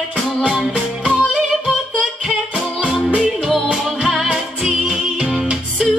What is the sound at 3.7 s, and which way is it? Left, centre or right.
Music, centre.